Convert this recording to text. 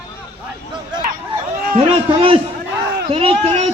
સરસ સરસ સરસ સરસ.